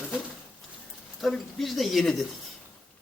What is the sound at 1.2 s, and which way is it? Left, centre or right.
Speech, centre.